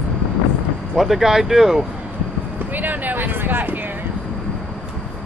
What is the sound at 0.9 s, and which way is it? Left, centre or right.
Speech, centre.